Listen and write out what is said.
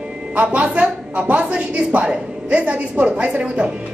Apasă, apasă și dispare. Vezi, a dispărut. Hai să ne uităm.